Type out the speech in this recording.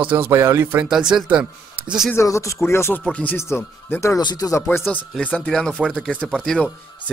Tenemos Valladolid frente al Celta. Es así es de los datos curiosos porque, insisto, dentro de los sitios de apuestas le están tirando fuerte que este partido se